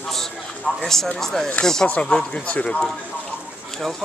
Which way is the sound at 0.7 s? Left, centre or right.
Left.